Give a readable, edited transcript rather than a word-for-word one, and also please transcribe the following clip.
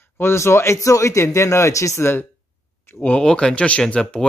或者说，只有一点点而已，其实我可能就选择不会。